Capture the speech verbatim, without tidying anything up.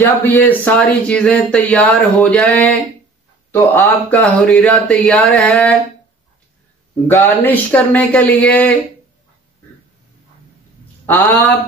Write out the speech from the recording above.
जब ये सारी चीजें तैयार हो जाएं तो आपका हरीरा तैयार है। गार्निश करने के लिए आप।